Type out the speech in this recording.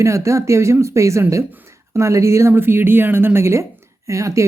ഇതിനകത്ത് അത്യാവശ്യം സ്പേസ് ഉണ്ട്. അപ്പോൾ നല്ല രീതിയിൽ നമ്മൾ ഫീഡ് ചെയ്യുകയാണെന്നുണ്ടെങ്കിൽ അത്യാവശ്യം.